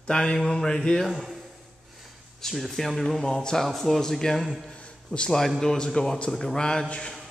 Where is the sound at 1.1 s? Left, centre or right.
Centre.